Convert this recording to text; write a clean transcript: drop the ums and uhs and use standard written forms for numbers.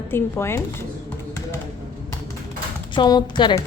3 point, চমৎকার।